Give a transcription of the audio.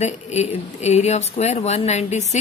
The area of square 196.